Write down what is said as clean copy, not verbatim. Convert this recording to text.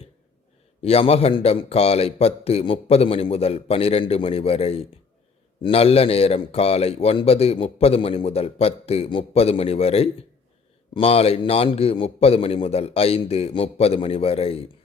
யமகண்டம் காலை 10:30 மணி முதல் 12 மணி வரை. நல்ல நேரம் காலை 9:30 மணி முதல் 10:30 மணி வரை. மாலை 4:30 மணி முதல் 5:30 மணி வரை.